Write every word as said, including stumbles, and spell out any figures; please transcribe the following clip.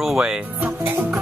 Away.